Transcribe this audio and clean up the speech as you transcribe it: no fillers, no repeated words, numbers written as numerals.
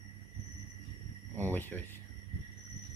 Ось.